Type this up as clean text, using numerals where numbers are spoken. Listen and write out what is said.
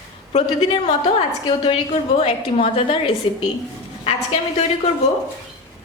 প্রতিদিনের মতো আজকেও তৈরি করব একটি মজাদার রেসিপি। আজকে আমি তৈরি করব।